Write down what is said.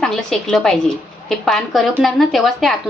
चांगलं शेकलं पाहिजे. हे पान करपणार ना तेव्हाच ते आतून.